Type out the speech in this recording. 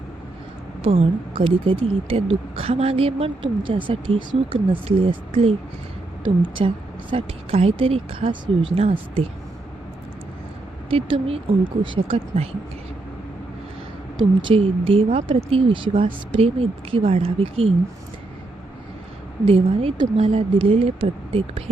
पण कधीकधी त्या दुःखामागे पण तुमच्यासाठी सुख नसले असले, तुमच्यासाठी काहीतरी खास योजना असते, ते तुम्ही ओळखू शकत नाही. तुमचे देवाप्रती विश्वास, प्रेम इतकी वाढावे की देवाने तुम्हाला दिलेले प्रत्येक भेट.